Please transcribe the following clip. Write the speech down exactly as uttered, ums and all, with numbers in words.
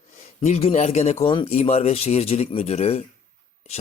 Nilgün Ergenekon, İmar ve Şehircilik Müdürü.